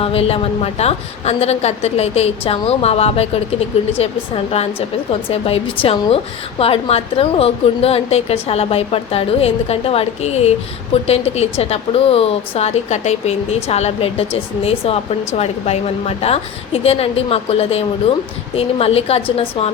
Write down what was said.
వెళ్ళామన్నమాట. అందరం కత్తిర్లు అయితే ఇచ్చాము. మా బాబాయ్ కొడుకు నీకు గుండు చేపిస్తాను రా అని చెప్పేసి కొంతసేపు భయపించాము. వాడు మాత్రం గుండు అంటే ఇక్కడ చాలా భయపడతాడు. ఎందుకంటే వాడికి పుట్టెంటుకలు ఇచ్చేటప్పుడు ఒకసారి కట్ అయిపోయింది, చాలా బ్లడ్ వచ్చేసింది. సో అప్పటి నుంచి వాడికి భయం అనమాట. ఇదేనండి మా కులదేవుడు. దీన్ని మల్లికార్జున స్వామి.